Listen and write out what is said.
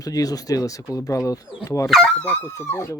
Тоді і зустрілися, коли брали от товариша собаку, цю Бодя.